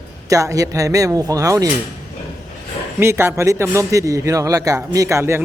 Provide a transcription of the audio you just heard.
จะเฮ็ดให้แม่หมูของเฮานี่ มีการผลิตน้ำนมที่ดีพี่น้อง แล้วก็มีการเลี้ยง